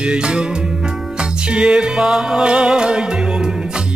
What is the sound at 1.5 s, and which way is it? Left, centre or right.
Music, centre.